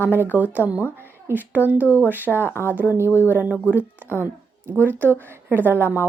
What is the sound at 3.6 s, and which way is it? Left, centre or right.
Speech, right.